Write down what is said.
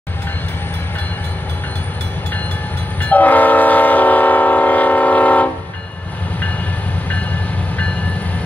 (no speech)